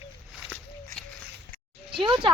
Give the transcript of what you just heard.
ચેવું.